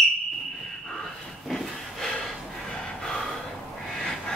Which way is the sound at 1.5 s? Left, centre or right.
Centre.